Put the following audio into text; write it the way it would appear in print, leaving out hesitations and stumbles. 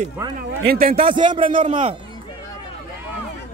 Intentá siempre, Norma.